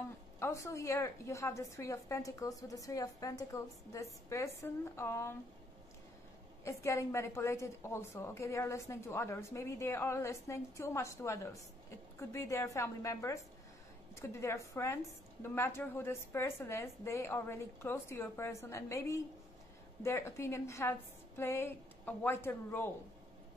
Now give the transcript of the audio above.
Also here you have the Three of Pentacles. With the Three of Pentacles, this person is getting manipulated also, okay? They are listening to others. Maybe they are listening too much to others. It could be their family members, it could be their friends. No matter who this person is, they are really close to your person, and maybe their opinion has played a vital role.